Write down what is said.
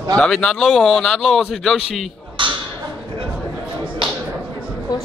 David, na dlouho, na dlouho, jsi delší.